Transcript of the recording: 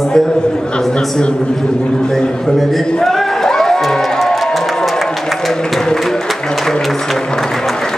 Step, because next year we will be playing in Premier League. So, I hope we stay in the Premier League and after we'll see what happens.